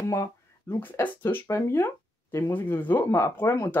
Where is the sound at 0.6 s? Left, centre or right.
Left.